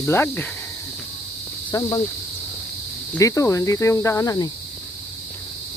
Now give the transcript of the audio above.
Vlog? Saan bang? Dito, dito yung daanan eh.